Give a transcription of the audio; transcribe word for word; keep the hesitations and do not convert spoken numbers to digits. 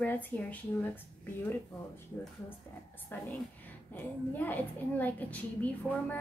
Here, she looks beautiful. She looks so stunning. And yeah, it's in like a chibi format.